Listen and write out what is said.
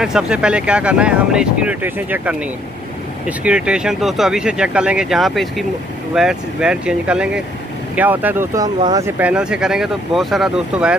सबसे पहले क्या करना है, हमने इसकी रोटेशन चेक करनी है। इसकी रोटेशन दोस्तों अभी से चेक कर लेंगे, जहाँ पे इसकी वायर चेंज कर लेंगे। क्या होता है दोस्तों, हम वहाँ से पैनल से करेंगे तो बहुत सारा दोस्तों वायर।